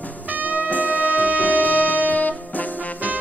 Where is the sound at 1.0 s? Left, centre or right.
Left.